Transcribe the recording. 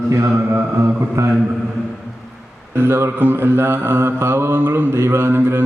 കൂട്ടായ്മ. എല്ലാവർക്കും എല്ലാ ഭാവങ്ങളും ദൈവാനുഗ്രഹം.